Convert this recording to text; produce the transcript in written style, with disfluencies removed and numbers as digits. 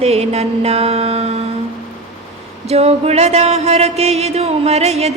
ನನ್ನ. ಜೋಗುಳದ ಹರಕೆ ಇದು ಮರೆಯದೆ.